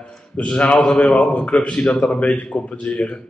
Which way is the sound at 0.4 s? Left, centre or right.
Left.